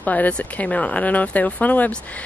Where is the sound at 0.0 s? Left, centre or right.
Left.